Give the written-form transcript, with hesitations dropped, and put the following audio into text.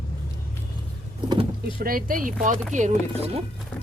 ఇప్పుడైతే ఈ పాదుకి ఎరువులు ఇద్దాము.